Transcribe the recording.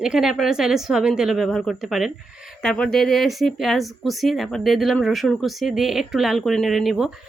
এখানে আপনারা চাইলে সয়াবিন তেলও ব্যবহার করতে পারেন। তারপর দিয়ে দিয়েছি পেঁয়াজ কুচি, তারপর দিয়ে দিলাম রসুন কুচি, দিয়ে একটু লাল করে নেড়ে নিব।